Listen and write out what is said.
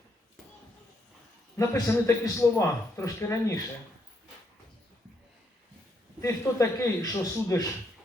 Написані такі слова трошки раніше. Ти хто такий, що судиш?